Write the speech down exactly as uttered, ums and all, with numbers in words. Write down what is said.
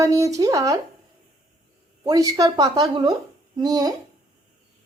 নিয়েছি আর পরিষ্কার পাতাগুলো নিয়ে।